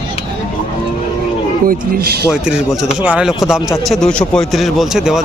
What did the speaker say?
35। 35 বলছে দর্শক, 2.5 লক্ষ দাম চাচ্ছে, 235 বলছে, দেওয়া।